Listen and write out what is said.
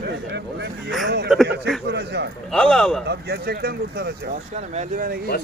Yok, gerçek kuracak. Allah Allah. Tabii gerçekten kurtaracak. Başkanım eldiveni giy.